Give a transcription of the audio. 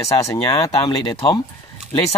សារសញ្ញាតាមលេខដែលធំលេខ។